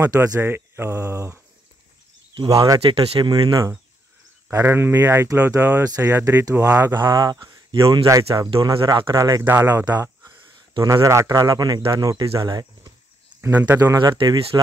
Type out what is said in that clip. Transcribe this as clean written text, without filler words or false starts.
महत्त्वाचं आहे वाघाचे ठसे मिळणं, कारण मी ऐकलं होतं सह्याद्रीत वाघ हा येऊन जायचा. 2011ला एकदा आला होता, 2018ला पण एकदा नोटीस झाला आहे, नंतर 2023ला.